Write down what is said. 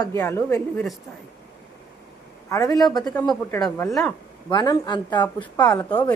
భాగ్యాలు వెల్లివిరుస్తాయి. అడవిలో బతుకమ్మ పుట్టడం వల్ల వనం అంతా పుష్పాలతో.